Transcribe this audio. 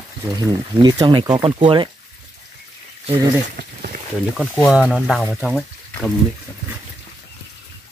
Rồi hình như trong này có con cua đấy. Đây đây đây. Kiểu như con cua nó đào vào trong ấy. Cầm đi.